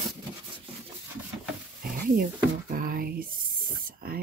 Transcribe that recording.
There you go, guys. I